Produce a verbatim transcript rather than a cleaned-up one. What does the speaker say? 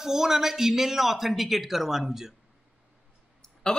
Phone અને ઈમેલને authenticate કરવાનું છે. હવે.